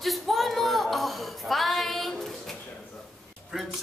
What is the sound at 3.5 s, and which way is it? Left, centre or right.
Speech, centre.